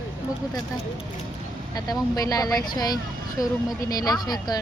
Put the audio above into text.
बघूत आता. आता मुंबईला आल्याशिवाय, शोरूममध्ये नेल्याशिवाय.